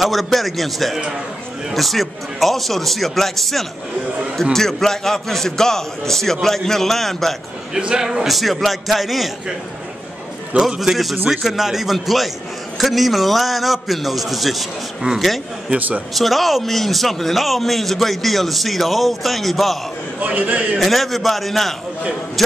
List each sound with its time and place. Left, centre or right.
0.0 s a man's voice: centre
7.7 s a man's voice: centre
8.4 s a man's voice: centre
10.8 s a man's voice: centre
20.2 s a man's voice: right
20.7 s a man's voice: centre